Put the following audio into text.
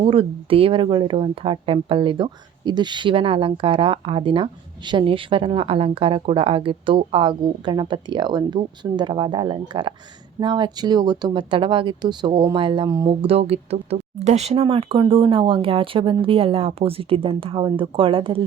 ಮೂರು ದೇವರುಗಳಿರುವಂತಹ ಟೆಂಪಲ್ ಇದು. ಇದು ಶಿವನ ಅಲಂಕಾರ. ಆ ದಿನ ಶನೇಶ್ವರನ ಅಲಂಕಾರ ಕೂಡ ಆಗಿತ್ತು ಹಾಗೂ ಗಣಪತಿಯ ಒಂದು ಸುಂದರವಾದ ಅಲಂಕಾರ. ನಾವು ಆ್ಯಕ್ಚುಲಿ ಹೋಗೋದು ತುಂಬ ತಡವಾಗಿತ್ತು. ಸೊ ಹೋಮ ಎಲ್ಲ ಮುಗ್ದೋಗಿತ್ತು. ದರ್ಶನ ಮಾಡಿಕೊಂಡು ನಾವು ಹಂಗೆ ಆಚೆ ಬಂದ್ವಿ. ಅಲ್ಲ ಆಪೋಸಿಟ್ ಇದ್ದಂತಹ ಒಂದು ಕೊಳದಲ್ಲಿ.